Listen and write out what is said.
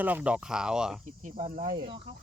ลอกดอกขาวอ่ะ กินที่บ้านไร่ รอเขา